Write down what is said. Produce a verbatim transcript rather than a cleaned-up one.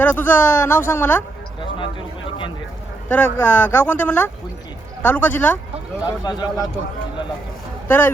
तर तुझं नाव सांग मला. कृष्णा तिरुपती केंद्रे. तर अं, गाव कोणतं म्हणला? कुणकी. तालुका, जिल्हा? तालुका जळकोट, जिल्हा लातूर. तर.